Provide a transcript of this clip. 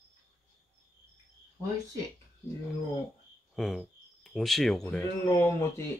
美味しい。うん。美味しいよ、これ。昼の餅。